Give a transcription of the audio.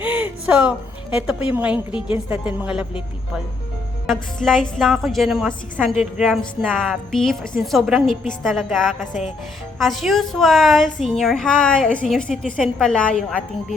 So, ito po yung mga ingredients natin, mga lovely people. Nag-slice lang ako dyan ng mga 600 grams na beef. As in, sobrang nipis talaga kasi as usual, senior high, ay senior citizen pala yung ating.